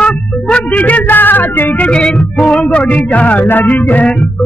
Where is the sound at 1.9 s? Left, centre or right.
Centre.